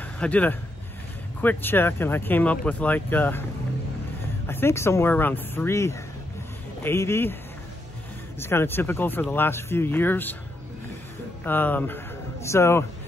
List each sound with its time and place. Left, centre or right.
0.0 s speech: centre
4.5 s speech: centre
8.4 s speech: centre
11.4 s speech: centre